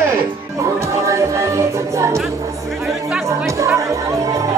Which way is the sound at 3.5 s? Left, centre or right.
Right.